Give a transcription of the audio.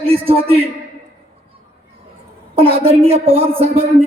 List होती, पण आदरणीय पवार साहेबांनी.